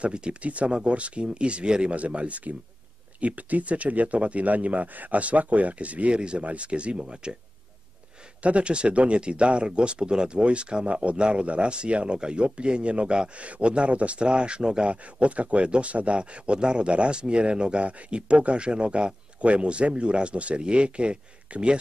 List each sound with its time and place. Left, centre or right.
0.0 s speech: right
2.0 s speech: right
8.4 s speech: right